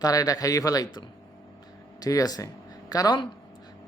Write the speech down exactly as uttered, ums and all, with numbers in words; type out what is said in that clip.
তারা এটা খাইয়ে ফেলাইতো, ঠিক আছে। কারণ।